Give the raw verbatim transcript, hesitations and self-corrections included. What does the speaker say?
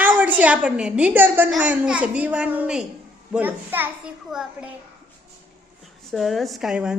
આવડશે આપણને. નીડર બનવાનું છે, બીવાનું નહીં. બોલો. લખતા શીખવું આપણે. સરસ, કાંઈ વાંધો.